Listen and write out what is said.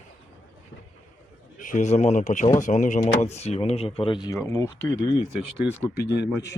Ще зима не почалася, вони вже молодці, вони вже переділи. Ух ти, дивіться, 4 склопідіймачі.